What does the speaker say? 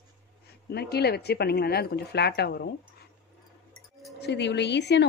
இந்த மாதிரி கீழே வச்சு பண்ணிங்கன்னா அது கொஞ்சம் ஃப்ளாட்டாக வரும். ஸோ இது இவ்வளோ ஈஸியான.